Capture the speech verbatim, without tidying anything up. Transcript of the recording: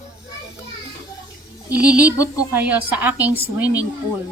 Ililibot ko kayo sa aking swimming pool.